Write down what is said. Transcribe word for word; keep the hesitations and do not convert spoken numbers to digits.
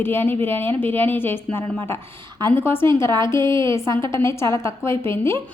బిర్యానీ బిర్యానీ అని బిర్యానీ చేస్తున్నారనమాట. అందుకోసం ఇంకా రాగి సంకటి అనేది చాలా తక్కువైపోయింది.